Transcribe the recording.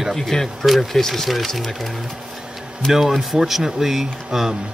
You can't program Case Destroyed in Micro. No, unfortunately,